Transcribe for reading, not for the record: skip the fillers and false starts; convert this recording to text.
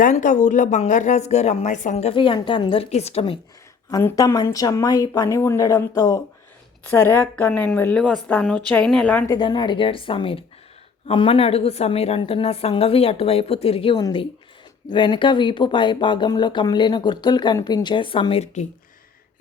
నిజానికి ఆ ఊర్లో బంగారాజు గారి అమ్మాయి సంఘవి అంటే అందరికీ ఇష్టమే. అంత మంచి అమ్మాయి పని ఉండడంతో సరే అక్క, నేను వెళ్ళి వస్తాను, చైన్ ఎలాంటిదని అడిగాడు సమీర్. అమ్మని అడుగు సమీర్ అంటున్న సంఘవి అటువైపు తిరిగి ఉంది. వెనుక వీపు పై భాగంలో కమిలిన గుర్తులు కనిపించాయి సమీర్కి.